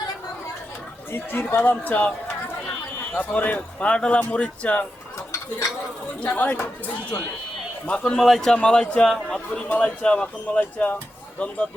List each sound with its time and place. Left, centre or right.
1.1 s speech: left
1.6 s speech: left
3.2 s speech: left
6.2 s speech: left
8.2 s a man's voice: centre
8.5 s a man's voice: centre